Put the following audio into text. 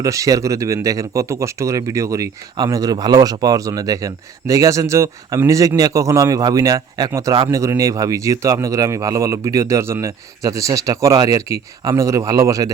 Share করে দেবেন। দেখেন কত কষ্ট করে ভিডিও করি আপনি করে ভালোবাসা পাওয়ার জন্য। দেখেন দেখে আছেন যে আমি নিজেকে নিয়ে কখনো আমি ভাবি না, একমাত্র আপনি করে নিয়েই ভাবি। যেহেতু আপনি করে আমি ভালো ভালো ভিডিও দেওয়ার জন্য যাতে চেষ্টা করা হারি আর কি, আপনি করে ভালোবাসায়।